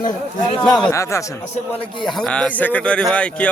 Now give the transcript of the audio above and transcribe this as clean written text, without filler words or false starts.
না ভাই। আচ্ছা, আসেন। বলে কি সেক্রেটারি ভাই কি?